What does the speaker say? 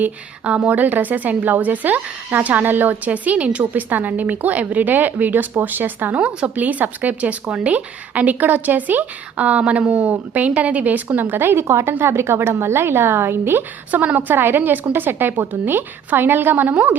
Model dresses and blouses నా ఛానల్లో వచ్చేసి నేను చూపిస్తానండి మీకు. Everyday videos post చేస్తాను. So please subscribe చేసుకోండి. అండ్ ఇక్కడ వచ్చేసి మనము పెయింట్ అనేది వేసుకున్నాం కదా, ఇది కాటన్ ఫ్యాబ్రిక్ అవ్వడం వల్ల ఇలా అయింది. సో మనం ఒకసారి ఐరన్ చేసుకుంటే సెట్ అయిపోతుంది. ఫైనల్గా మనము